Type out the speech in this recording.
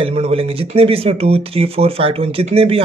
Element बोलेंगे। जितने भी इसमें 2 3 4 5 1 जितने भी।